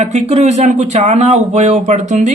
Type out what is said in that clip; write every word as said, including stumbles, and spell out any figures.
Quick revision కు చాలా ఉపయోగపడుతుంది.